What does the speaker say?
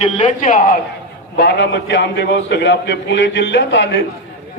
जिल्ह्याचे आहात. बारामती, आंबेगाव सगळे आपले पुणे जिल्ह्यात आले.